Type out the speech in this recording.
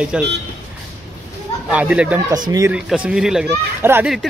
चल आदिल एकदम कश्मीरी कश्मीरी लग रहा है। अरे आदिल, इतनी।